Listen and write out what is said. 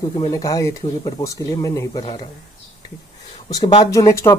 क्योंकि मैंने कहा ये थ्योरी पर्पज के लिए मैं नहीं पढ़ा रहा हूँ, ठीक। उसके बाद जो नेक्स्ट।